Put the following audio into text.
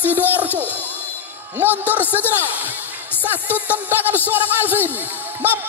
Sidoarjo mundur sejenak. Satu tendangan seorang Alvin mampu.